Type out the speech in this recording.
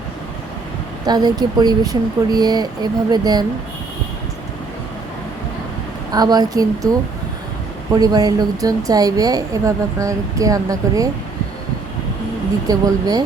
তাদেরকে পরিবেশন করিয়ে এভাবে দেন, আবার কিন্তু পরিবারের লোকজন চাইবে এভাবে আপনাদেরকে রান্না করে দিতে বলবে।